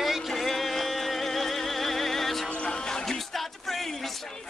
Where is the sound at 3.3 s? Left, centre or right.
Centre.